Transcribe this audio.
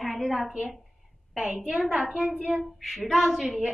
看这道题，北京到天津实道距离。